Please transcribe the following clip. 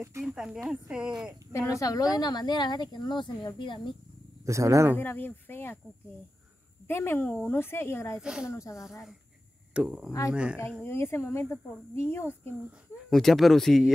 También se... Pero nos habló de una manera, fíjate que no se me olvida a mí. ¿Les hablaron? De una manera bien fea, con que demen o no sé, y agradecer que no nos agarraron. Ay, porque ay, yo en ese momento, por Dios, que me... Mucha, pero si.